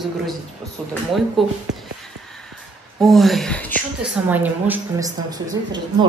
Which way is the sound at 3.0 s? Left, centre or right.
Centre.